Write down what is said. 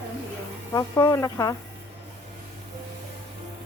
วาฟเฟิลนะคะ